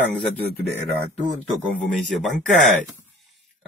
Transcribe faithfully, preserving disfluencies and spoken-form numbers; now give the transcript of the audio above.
Ke satu-satu daerah tu untuk confirmation pangkat.